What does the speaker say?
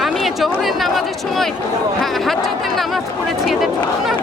আমি জোহরের নামাজের সময় হাজ্জাতের নামাজ পড়েছি, এদের।